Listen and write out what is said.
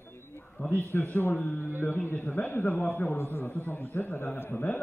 Tandis que sur le ring des femelles, nous avons affaire au lot 77, la dernière femelle.